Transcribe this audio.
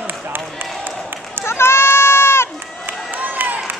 Come on!